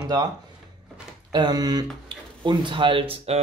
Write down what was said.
Da. Und halt.